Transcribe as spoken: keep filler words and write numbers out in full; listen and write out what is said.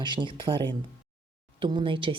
Домашніх тварин. Тому найчастіше.